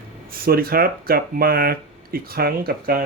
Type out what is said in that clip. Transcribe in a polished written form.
สวัสดีครับ กลับมาอีกครั้งกับการ